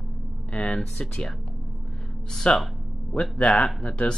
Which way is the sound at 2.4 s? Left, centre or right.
Left.